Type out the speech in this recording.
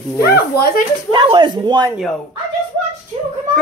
That was. I just watched. That was one yolk. I just watched two commercials.